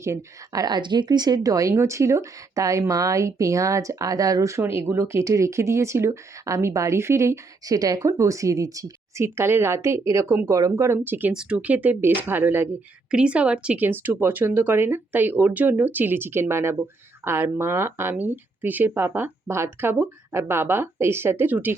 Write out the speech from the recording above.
আর আজকে ক্রিসের ড্রয়িংও ছিল, তাই মা এই পেঁয়াজ, আদা, রসুন এগুলো কেটে রেখে দিয়েছিল। আমি বাড়ি ফিরেই সেটা এখন বসিয়ে দিচ্ছি। শীতকালের রাতে এরকম গরম গরম চিকেন স্টু খেতে বেশ ভালো লাগে। ক্রিস আবার চিকেন স্টু পছন্দ করে না, তাই ওর জন্য চিলি চিকেন বানাবো। আর মা, আমি, ক্রিসের পাপা ভাত খাবো, আর বাবা এর সাথে রুটি।